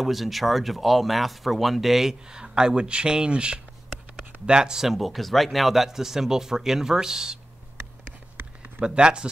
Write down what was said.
Was in charge of all math for one day, I would change that symbol, because right now that's the symbol for inverse, but that's the